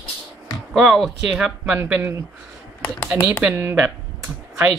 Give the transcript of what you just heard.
ก็โอเคครับ มันเป็น อันนี้เป็นแบบ ใคร